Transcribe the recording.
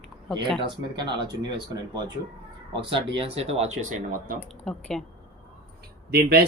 ఏ dress మీదకైనా అలా చున్నీ వేసుకుని వెళ్ళిపోవచ్చు. ఒకసారి డిజైన్స్ అయితే వాచ్ చేసేయండి మొత్తం. దీని ప్రైస్.